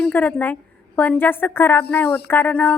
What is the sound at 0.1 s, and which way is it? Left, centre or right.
A woman's voice, left.